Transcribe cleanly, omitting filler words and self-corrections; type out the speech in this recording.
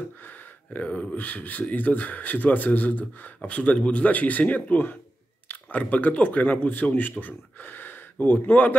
И эта ситуация обсуждать будет сдача. Если нет, то артподготовка, она будет вся уничтожена. Вот. Ну а